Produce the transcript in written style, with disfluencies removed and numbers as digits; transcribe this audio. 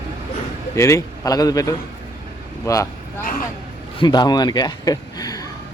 ఏది పలక పెట్టు. బా దాముగానికే.